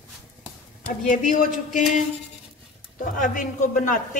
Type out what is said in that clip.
अब ये भी हो चुके हैं, तो अब इनको बनाते।